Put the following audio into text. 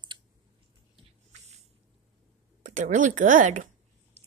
But they're really good.